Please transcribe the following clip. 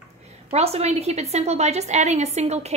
We're also going to keep it simple by just adding a single